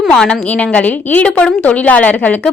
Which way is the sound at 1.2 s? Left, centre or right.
Left.